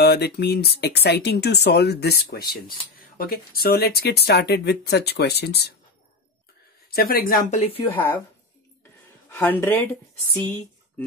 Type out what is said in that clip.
That means exciting to solve these questions. Okay, so let's get started with such questions. So for example, if you have 100 C9.